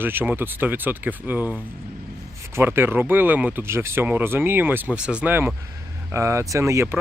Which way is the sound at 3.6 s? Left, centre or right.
Right.